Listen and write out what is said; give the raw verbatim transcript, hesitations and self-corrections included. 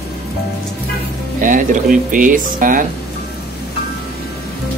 Ya, jeruk nipis kan.